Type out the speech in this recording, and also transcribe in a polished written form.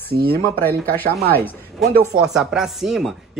Cima para ele encaixar mais. Quando eu forçar para cima,